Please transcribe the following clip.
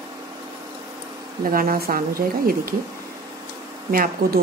लगाना आसान हो जाएगा। ये देखिए, मैं आपको दो